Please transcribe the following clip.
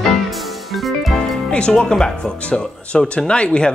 Hey, so welcome back, folks. So tonight we have